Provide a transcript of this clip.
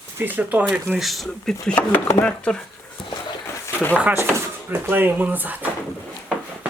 Після того, як ми підключили конектор, ПВХ приклеїмо назад.